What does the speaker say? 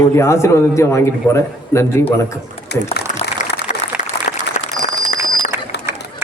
உங்களுடைய ஆசீர்வாதத்தையும் வாங்கிட்டு போகிறேன். நன்றி, வணக்கம். Thank you.